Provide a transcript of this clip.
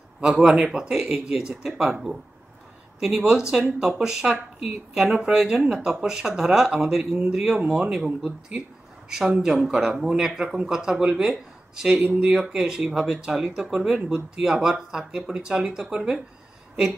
ভগবানের পথে এগিয়ে যেতে পারব। তিনি বলছেন তপস্যা কি কেন প্রয়োজন না, তপস্যা দ্বারা আমাদের ইন্দ্রিয়, মন এবং বুদ্ধির সংযম করা। মন একরকম কথা বলবে, সে ইন্দ্রিয়কে সেইভাবে চালিত করবেন, বুদ্ধি আবার তাকে পরিচালিত করবে। এই